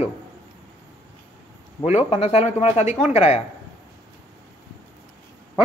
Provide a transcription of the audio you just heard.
बोलो, 15 साल में तुम्हारा शादी कौन कराया?